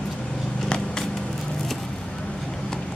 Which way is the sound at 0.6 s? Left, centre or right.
Left.